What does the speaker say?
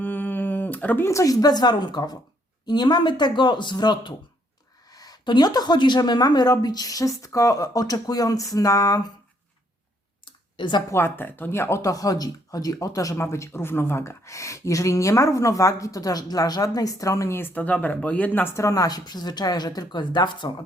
Robimy coś bezwarunkowo i nie mamy tego zwrotu. To nie o to chodzi, że my mamy robić wszystko, oczekując na zapłatę. To nie o to chodzi. Chodzi o to, że ma być równowaga. Jeżeli nie ma równowagi, to dla żadnej strony nie jest to dobre, bo jedna strona się przyzwyczaja, że tylko jest dawcą, a